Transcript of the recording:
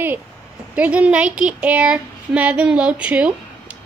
They're the Nike Air Maven Low 2.